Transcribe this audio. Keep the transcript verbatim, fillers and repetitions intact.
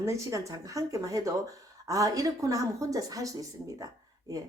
시간 잠깐 한 개만 해도 아, 이렇구나 하면 혼자서 할 수 있습니다. 예.